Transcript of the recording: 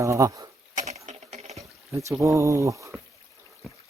Chu ko.